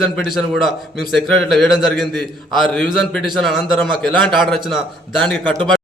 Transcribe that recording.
Petition కూడా మేము సెక్రటరీలో వేయడం జరిగింది. ఆ రివిజన్ పిటిషన్ అనంతరం మాకు ఎలాంటి ఆర్డర్ వచ్చినా దానికి కట్టుబడి.